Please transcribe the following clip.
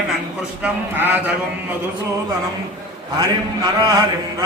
Krishnam Madhavam Madhusudanam హరిం నరహరిం.